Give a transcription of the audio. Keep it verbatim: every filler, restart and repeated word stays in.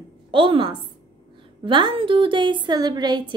Olmaz. When do they celebrate?